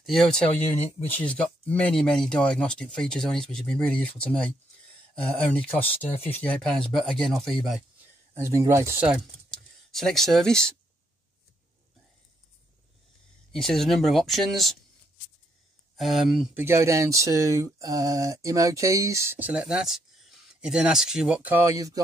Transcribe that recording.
The Autel unit, which has got many, many diagnostic features on it, which have been really useful to me, only cost £58, but again off eBay. Has been great. So select service. You see there's a number of options. We go down to IMMO keys, select that. It then asks you what car you've got.